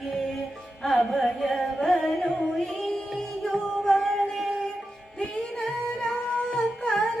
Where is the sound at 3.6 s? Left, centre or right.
Centre.